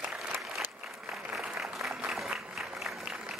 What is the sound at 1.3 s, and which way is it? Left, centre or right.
Applause, centre.